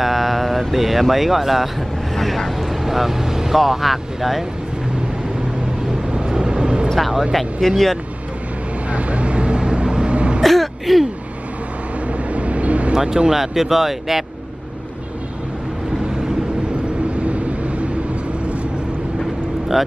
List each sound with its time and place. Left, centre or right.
0.0 s speech: centre
2.1 s vehicle: centre
2.8 s vehicle: centre
3.5 s speech: centre
6.1 s vehicle: right
7.0 s speech: centre
7.6 s speech: centre
8.9 s vehicle: right
10.4 s throat clearing: centre
12.1 s vehicle: right
12.9 s speech: right
13.3 s speech: centre
17.2 s vehicle: right